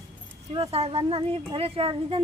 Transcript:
शिवसाहेबांना मी बरेच वेळा निवेदन.